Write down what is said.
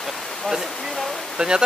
Ternyata.